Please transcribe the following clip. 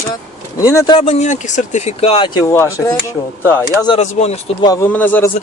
Мені не треба ніяких сертифікатів ваших, треба? Нічого. Так, я зараз дзвоню 102, ви мене зараз.